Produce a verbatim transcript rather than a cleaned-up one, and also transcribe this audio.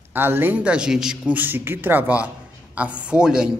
Além da gente conseguir travar a folha.